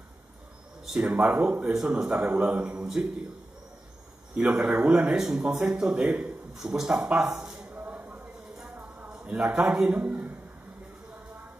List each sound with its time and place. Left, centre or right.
0.8 s speech: centre
2.1 s a man's voice: centre
4.4 s speech: centre
7.7 s chopping: centre
8.1 s a sound: centre
9.0 s a man's voice: centre